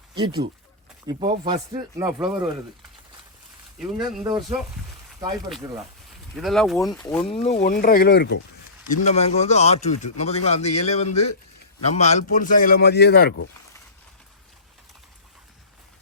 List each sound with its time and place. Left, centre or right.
0.1 s speech: centre
3.8 s speech: centre
4.3 s speech: centre
6.3 s speech: centre
7.3 s speech: left
8.9 s speech: left